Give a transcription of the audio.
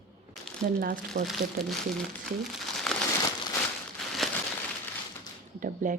দেন last কসপেটটা দেখিয়ে দিচ্ছি। এটা ব্ল্যাক।